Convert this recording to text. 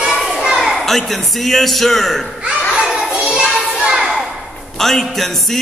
I can see a shirt. I can see.